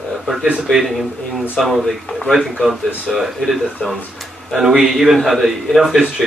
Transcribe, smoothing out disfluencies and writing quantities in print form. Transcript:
Participating in some of the writing contests, editathons, and we even had enough history.